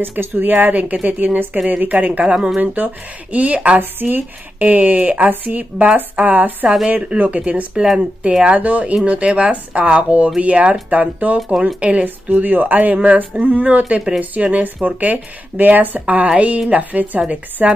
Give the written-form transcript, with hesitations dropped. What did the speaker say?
Que estudiar, en qué te tienes que dedicar en cada momento, y así vas a saber lo que tienes planteado y no te vas a agobiar tanto con el estudio. Además, no te presiones porque veas ahí la fecha de examen.